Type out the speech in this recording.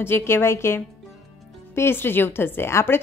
જે કહેવાય કે પેસ્ટ જેવું થશે. આપણે.